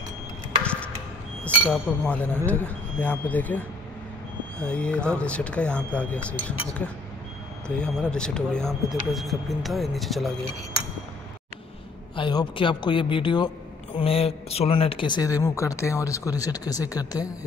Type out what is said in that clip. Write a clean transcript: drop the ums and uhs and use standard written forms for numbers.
इसको आपको घुमा लेना है, ठीक है। अब यहाँ पे देखिए ये इधर रीसेट का यहाँ पे आ गया स्विच, ओके। तो ये हमारा रीसेट हो गया। यहाँ पे देखो इसका पिन था, ये नीचे चला गया। I hope कि आपको ये वीडियो में सोलेनॉइड कैसे रिमूव करते हैं और इसको रीसेट कैसे करते हैं।